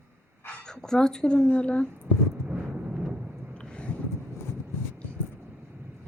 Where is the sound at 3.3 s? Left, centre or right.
Right.